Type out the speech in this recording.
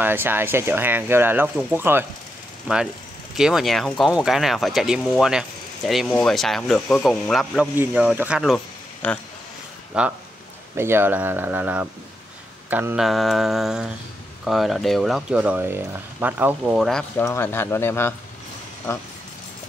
Xài xe chở hàng kêu là lốc Trung Quốc thôi, mà kiếm ở nhà không có một cái nào, phải chạy đi mua nè, chạy đi mua về xài không được, cuối cùng lắp lốc zin cho khách luôn. Đó, bây giờ là canh coi là đều lốc chưa rồi bắt ốc vô ráp cho nó hoàn thành luôn em ha. Đó.